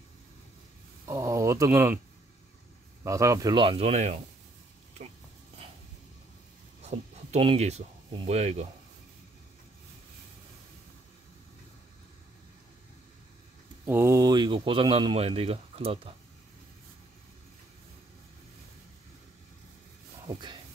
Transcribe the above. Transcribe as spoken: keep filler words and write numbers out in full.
어, 어떤 거는 나사가 별로 안 좋네요. 좀 헛, 헛도는 게 있어. 어, 뭐야 이거. 오, 이거 고장나는 모양인데 이거 큰일 났다. 오케이.